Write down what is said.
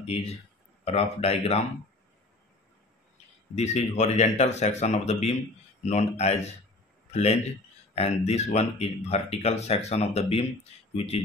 Is rough diagram. This is horizontal section of the beam known as flange, and this one is vertical section of the beam which is